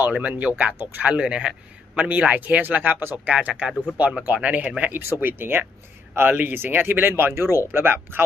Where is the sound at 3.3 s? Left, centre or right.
Right.